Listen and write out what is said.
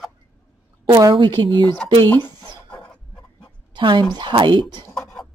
Or we can use base times height.